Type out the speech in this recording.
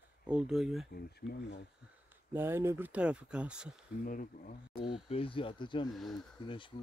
Olduğu gibi. Çimen kalsın. Nein, öbür tarafı kalsın. Bunları o bezi atacağım. O güneş.